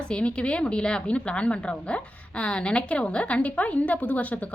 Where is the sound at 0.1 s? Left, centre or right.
Centre.